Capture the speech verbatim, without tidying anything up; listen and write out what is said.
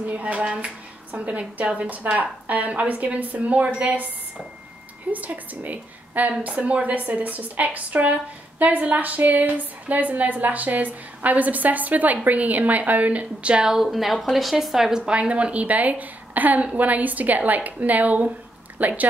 New hairbands, so I'm gonna delve into that. Um, I was given some more of this. Who's texting me? Um, some more of this, so this just extra. Loads of lashes, loads and loads of lashes. I was obsessed with like bringing in my own gel nail polishes, so I was buying them on eBay. Um, when I used to get like nail, like gel.